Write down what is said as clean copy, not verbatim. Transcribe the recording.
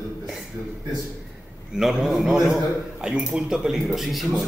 del peso. No, no, no, no. Hay un punto peligrosísimo.